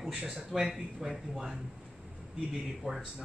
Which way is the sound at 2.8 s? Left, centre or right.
Centre.